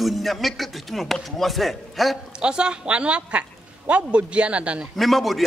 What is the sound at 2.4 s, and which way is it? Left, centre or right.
Speech, centre.